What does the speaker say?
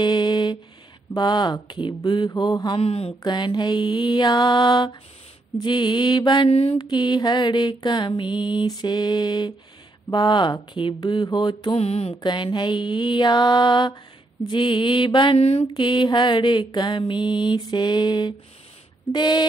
वाकिब हो हम कन्हैया जीवन की हर कमी से। वाकिब हो तुम कन्हैया जीवन की हर कमी से। दे।